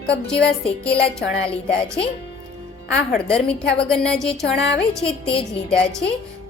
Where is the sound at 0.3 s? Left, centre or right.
Centre.